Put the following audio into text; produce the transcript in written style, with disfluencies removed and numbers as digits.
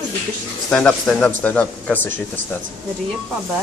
Stand up, stand up, stand up. Kas ir šitas tāds? Riepa.